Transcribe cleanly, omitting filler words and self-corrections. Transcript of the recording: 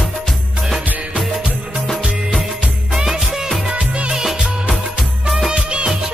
है मेरे मन में। ऐसे ना देखो।